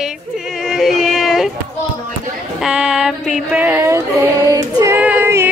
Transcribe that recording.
To you. Happy birthday to you.